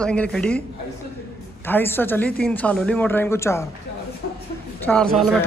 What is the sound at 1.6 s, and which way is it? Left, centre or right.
Speech, centre.